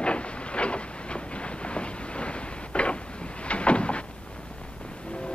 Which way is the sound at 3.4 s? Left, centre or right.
Left.